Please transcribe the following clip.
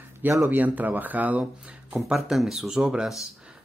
Ya lo habían trabajado, compártanme sus obras.